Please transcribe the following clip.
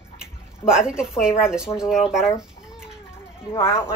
But I think the flavor on this one's a little better. You know, I don't